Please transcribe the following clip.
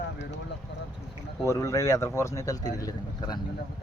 Four wheel drive ఎదర portion అయితే తిరగలేదు ఇంకా రన్నింగ్.